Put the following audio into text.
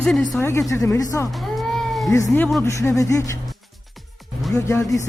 Bizi Nisa'ya getirdi Melisa. Evet. Biz niye bunu düşünemedik? Buraya geldiyse